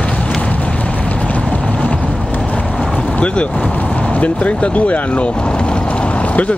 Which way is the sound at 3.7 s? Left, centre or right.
Left.